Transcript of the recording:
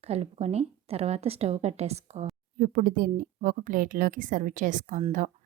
కలుపుకొని తర్వాత స్టవ్ కట్టేసుకో. ఇప్పుడు దీన్ని ఒక ప్లేట్లోకి సర్వ్ చేసుకుందాం.